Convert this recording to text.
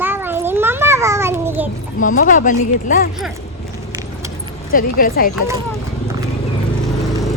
बाबांनी, मम्मा बाबांनी घेतला. मम्मा बाबांनी घेतला. चल, इकडे साईडला चल.